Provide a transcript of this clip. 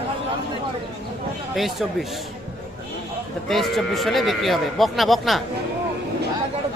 23-24, এটা 23-24 হলে বিক্রি হবে। বকনা, বকনা।